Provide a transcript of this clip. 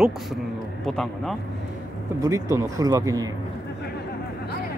ロックするのボタンがな。ブリットの振るわけに。